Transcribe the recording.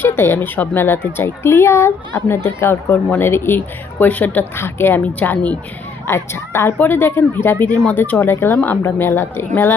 তাই আমি সব মেলাতে যাই। ক্লিয়ার? আপনাদের কারোর কারোর মনের এই কোয়েশ্চেনটা থাকে, আমি জানি। আচ্ছা, তারপরে দেখেন ভিড়াভিড়ির মধ্যে চলে গেলাম আমরা মেলাতে। মেলা।